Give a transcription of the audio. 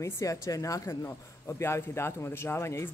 Komisija će naknadno objaviti datum održavanja izbora.